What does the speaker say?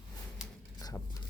ครับ